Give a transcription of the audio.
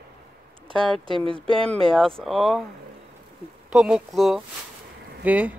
Tertemiz, bembeyaz, o pamuklu ve.